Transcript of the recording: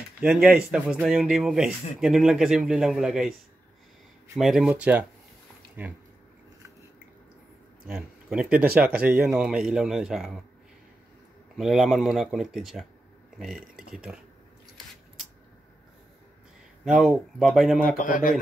Yan guys, tapos na yung demo guys. Ganun lang kasimple lang pala guys. May remote siya. Yan. Yan. Connected na siya kasi yun oh, may ilaw na siya. Oh. Malalaman mo na connected siya. May indicator. Now, bye-bye na mga kapordawin.